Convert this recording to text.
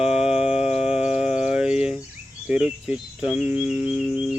திருச்சிற்றம்பலம்.